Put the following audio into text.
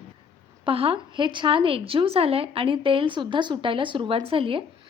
पहा, हे छान एकजीव झालं आहे आणि तेलसुद्धा सुटायला सुरुवात झाली आहे.